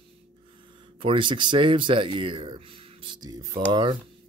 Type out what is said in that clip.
46 saves that year. Steve Farr.